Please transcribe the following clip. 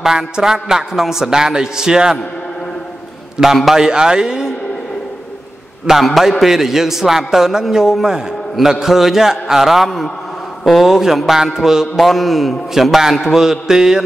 បានច្រើនដាក់ក្នុងសន្តាននៃជាតិ ដើម្បីអី? ដើម្បីពេលដែលយើងស្លាប់ទៅហ្នឹង ញោមនឹកឃើញអារម្មណ៍ អូ ខ្ញុំបានធ្វើបុណ្យ ខ្ញុំបានធ្វើទាន។